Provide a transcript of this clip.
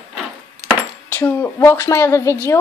To watch my other video.